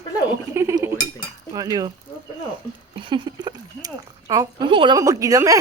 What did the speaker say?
ไปแล้ว โอ้ย มาเดี๋ยว ไปแล้ว เอา มันหูแล้วมันบ่กินแล้วแม่